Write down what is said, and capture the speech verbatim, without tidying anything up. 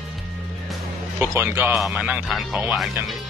ผู้คนก็มานั่งทานของหวานกัน